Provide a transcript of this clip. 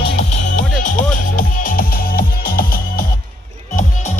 What a goal!